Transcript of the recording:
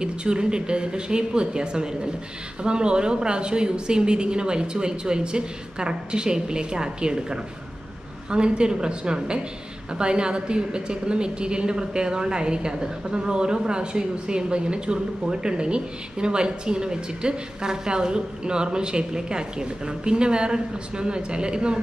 ഇത് ചുരുണ്ടിട്ട് ഇതിന്റെ ഷേപ്പ് വ്യത്യാസം വരുന്നുണ്ട്. അപ്പോൾ നമ്മൾ ഓരോ പ്രാവശ്യവും യൂസ് ചെയ്യുമ്പോൾ ഇതിങ്ങനെ വലിച്ച് വലിച്ച് വലിച്ച് കറക്റ്റ് ഷേപ്പിലേക്ക് ആക്കിയെടുക്കണം. അങ്ങനത്തെ ഒരു പ്രശ്നമുണ്ട്. അപ്പോൾ അതിനകത്ത് വെച്ചേക്കുന്ന മെറ്റീരിയലിന്റെ പ്രത്യേകത കൊണ്ടായിരിക്കും അത്. അപ്പോൾ നമ്മൾ ഓരോ പ്രാവശ്യവും യൂസ് ചെയ്യുമ്പോൾ ഇങ്ങനെ ചുരുണ്ട് പോയിട്ടുണ്ടെങ്കിൽ ഇങ്ങനെ വലിച്ചിങ്ങനെ വെച്ചിട്ട് കറക്റ്റ് ആ ഒരു നോർമൽ ഷേപ്പിലേക്ക് ആക്കിയെടുക്കണം. പിന്നെ വേറൊരു പ്രശ്നം എന്ന് വെച്ചാൽ ഇത് നമുക്ക്